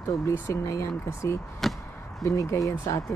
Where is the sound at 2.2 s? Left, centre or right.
Left.